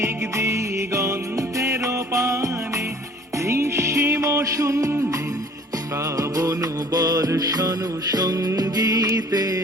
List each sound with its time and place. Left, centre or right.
0.0 s music: right